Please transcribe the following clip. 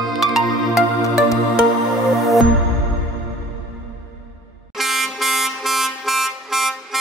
(no speech)